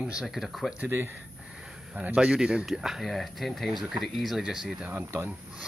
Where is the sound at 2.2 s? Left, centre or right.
Centre.